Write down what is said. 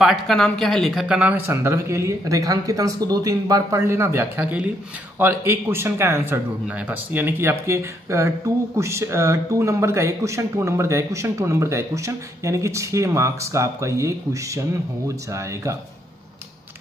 पाठ का नाम क्या है, लेखक का नाम है, संदर्भ के लिए। रेखांकित अंश को 2-3 बार पढ़ लेना व्याख्या के लिए, और एक क्वेश्चन का आंसर ढूंढना है बस। यानी कि आपके 2 नंबर का एक क्वेश्चन, 2 नंबर का एक क्वेश्चन, 2 नंबर का एक क्वेश्चन, यानी कि 6 मार्क्स का आपका ये क्वेश्चन हो जाएगा।